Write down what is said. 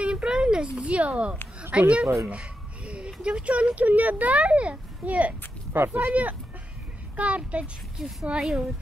Неправильно сделал. Что неправильно? Девчонки мне дали карточки. Карточки свои.